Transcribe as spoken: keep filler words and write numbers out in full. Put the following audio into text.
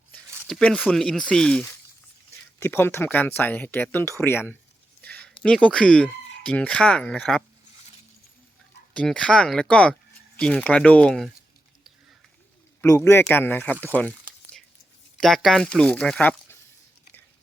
จะเป็นฝุ่นอินทรีย์ ที่ผมทำการใส่ให้แก่ต้นทุเรียน นี่ก็คือกิ่งข้างนะครับ กิ่งข้างแล้วก็กิ่งกระโดง ปลูกด้วยกันนะครับทุกคน จากการปลูกนะครับ